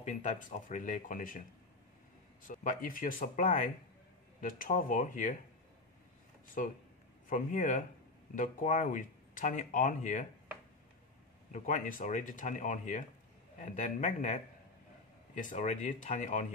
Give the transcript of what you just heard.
Types of relay condition. So, but if you supply the 12 volt here, so from here the coil will turn it on here, the coil is already turning on here, and then magnet is already turning on here.